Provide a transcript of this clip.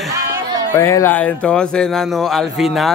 Pues entonces, nano, al final.